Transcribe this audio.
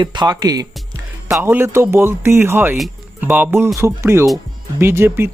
থাকে, তাহলে তো বলতেই হয় বাবুল সুপ্রিয় বিজেপি।